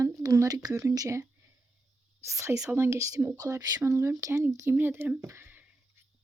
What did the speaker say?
Bunları görünce sayısaldan geçtiğime o kadar pişman oluyorum ki yani yemin ederim.